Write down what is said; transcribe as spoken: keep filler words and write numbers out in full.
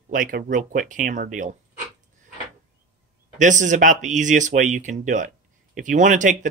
like a real quick hammer deal. This is about the easiest way you can do it. If you want to take the